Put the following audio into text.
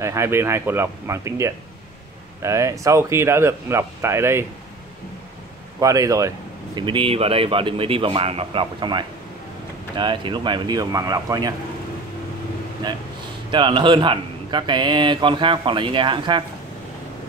Đây, hai bên hai cột lọc màng tĩnh điện. Đấy, sau khi đã được lọc tại đây qua đây rồi thì mới đi vào đây và mới đi vào màng lọc ở trong này. Đấy, thì lúc này mới đi vào màng lọc coi nhá. Đấy, tức là nó hơn hẳn các cái con khác hoặc là những cái hãng khác.